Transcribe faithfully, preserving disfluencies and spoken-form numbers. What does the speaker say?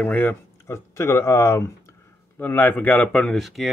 Right here. I took a um, little knife and got up under the skin.